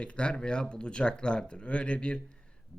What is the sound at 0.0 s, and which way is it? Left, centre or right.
Speech, left.